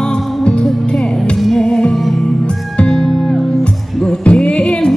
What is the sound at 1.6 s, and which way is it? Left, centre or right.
Music, centre.